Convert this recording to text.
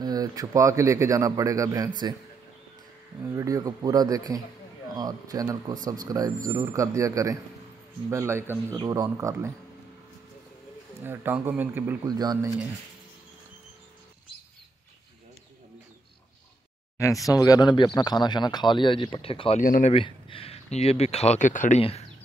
छुपा के लेके जाना पड़ेगा भैंस से। वीडियो को पूरा देखें और चैनल को सब्सक्राइब ज़रूर कर दिया करें, बेल आइकन ज़रूर ऑन कर लें। टांगों में इनके बिल्कुल जान नहीं है। भैंसों वगैरह ने भी अपना खाना शाना खा लिया है जी, पट्ठे खा लिए उन्होंने भी, ये भी खा के खड़ी हैं।